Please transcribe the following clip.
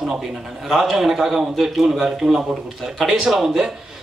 அப்படின்னு நான் ராஜும் எனக்காக வந்து டியூன் வேறு டியூன்லாம் போட்டு கொடுத்தாரு. கடைசியில் வந்து.